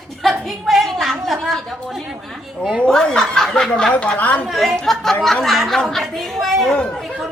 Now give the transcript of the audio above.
จะทิ้งไว้ข้างหลังเหรอ จะโอนให้หนูนะ โอ้ยขายได้มา100 กว่าล้านแบ่งกันแบ่งกัน จะทิ้งไว้ เออ ไอ้คน